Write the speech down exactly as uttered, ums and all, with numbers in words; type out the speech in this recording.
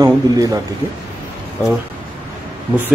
हूँ Delhi N R K के और मुझसे।